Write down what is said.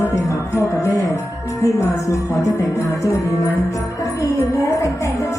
ไปหาพ่อกับแม่ ให้มาสู่ขอเจ้าแต่งงานเจ้าดีไหม ก็ดีอยู่แล้วแต่งแต่งกัน